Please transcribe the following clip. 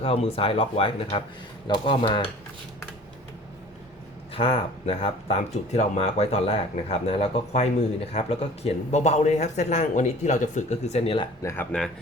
ก็เอามือซ้ายล็อกไว้นะครับแล้วก็มา ทาบนะครับตามจุดที่เรา mark ไว้ตอนแรกนะครับนะแล้วก็ไขว้มือนะครับแล้วก็เขียนเบาๆเลยครับเส้นล่างวันนี้ที่เราจะฝึกก็คือเส้นนี้แหละนะครับนะ